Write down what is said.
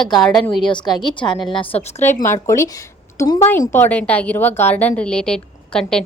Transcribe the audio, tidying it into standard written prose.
Garden ವೀಡಿಯೋಸ್ಗಾಗಿ ಚಾನೆಲ್ನ subscribe ಮಾಡ್ಕೊಳ್ಳಿ. ತುಂಬ ಇಂಪಾರ್ಟೆಂಟ್ ಆಗಿರುವ garden related content.